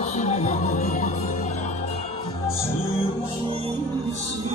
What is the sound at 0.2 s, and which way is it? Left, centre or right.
Music, centre.